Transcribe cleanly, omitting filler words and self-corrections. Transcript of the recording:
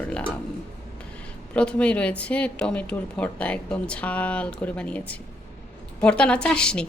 করলাম। প্রথমেই রয়েছে টমেটোর ভর্তা, একদম ঝাল করে বানিয়েছি। ভর্তা না, চাশনি।